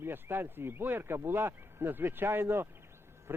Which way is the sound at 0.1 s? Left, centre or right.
Right.